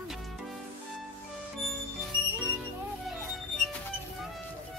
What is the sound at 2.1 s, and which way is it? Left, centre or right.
Music, centre.